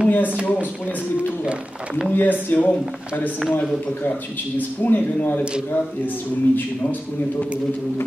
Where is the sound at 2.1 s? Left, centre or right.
Left.